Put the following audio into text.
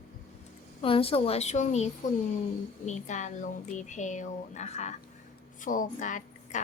รู้สึกว่าช่วงนี้คุณมีการลง detail นะคะ โฟกัสกับ